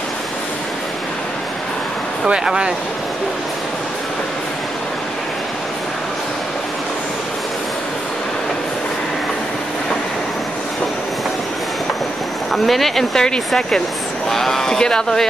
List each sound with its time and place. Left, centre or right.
2.2 s speech: centre
12.5 s speech: centre